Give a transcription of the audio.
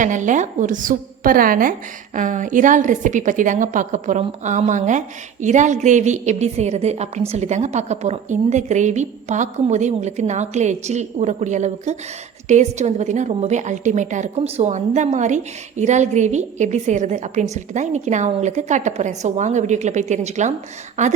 சேனலில் ஒரு சூப்பரான இறால் ரெசிபி பற்றி தாங்க பார்க்க போகிறோம். ஆமாங்க, இறால் கிரேவி எப்படி செய்கிறது அப்படின்னு சொல்லி தாங்க பார்க்க போகிறோம். இந்த கிரேவி பார்க்கும்போதே உங்களுக்கு நாக்கில் எச்சில் ஊறக்கூடிய அளவுக்கு டேஸ்ட் வந்து பார்த்திங்கன்னா ரொம்பவே அல்டிமேட்டாக இருக்கும். ஸோ அந்த மாதிரி இறால் கிரேவி எப்படி செய்கிறது அப்படின்னு சொல்லிட்டு தான் இன்றைக்கி நான் உங்களுக்கு காட்ட போகிறேன். ஸோ வாங்க வீடியோக்குள்ளே போய் தெரிஞ்சுக்கலாம்.